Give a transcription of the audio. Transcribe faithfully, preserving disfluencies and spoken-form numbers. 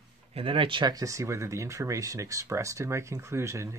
And then I check to see whether the information expressed in my conclusion